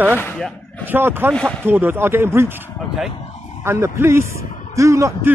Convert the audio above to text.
Yeah. Child contact orders are getting breached. Okay. And the police do not do.